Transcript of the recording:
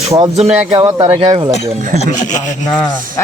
সব জন্য একে আবার তারা খাই ফেলা দেবেন না। না।